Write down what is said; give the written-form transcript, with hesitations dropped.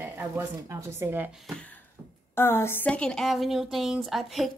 I wasn't, I'll just say that. Second Avenue things I picked.